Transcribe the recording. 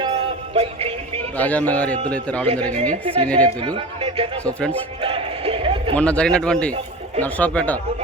రాజన్న గారి ఎద్దులు అయితే రావడం జరిగింది, సీనియర్ ఎద్దులు. సో ఫ్రెండ్స్, మొన్న జరిగినటువంటి నర్సాపేట